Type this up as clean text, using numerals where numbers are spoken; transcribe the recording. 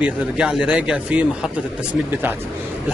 بيرجع لي راجع في محطة التسميد بتاعتي.